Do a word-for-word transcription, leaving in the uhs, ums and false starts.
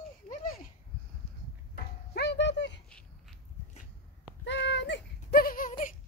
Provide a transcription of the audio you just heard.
Dali. Hi, Daddy. Daddy. Daddy.